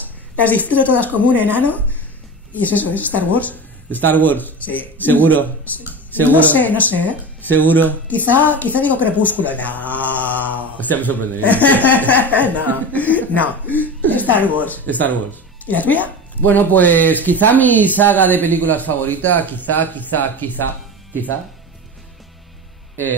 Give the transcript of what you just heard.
Las disfruto todas como un enano. Y es eso, es Star Wars. Star Wars. Sí. Seguro. Seguro. No sé, no sé. Seguro. Quizá digo Crepúsculo. No. Hostia, me sorprendería. No, no. Star Wars. Star Wars. ¿Y la tuya? Bueno, pues quizá mi saga de películas favorita, quizá.